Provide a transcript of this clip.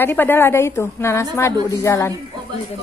Tadi padahal ada itu nanas madu di jalan.